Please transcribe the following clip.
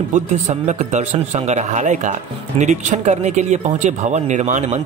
बुद्ध सम्यक दर्शन संग्रहालय का निरीक्षण करने के लिए पहुंचे भवन निर्माण मंत्री।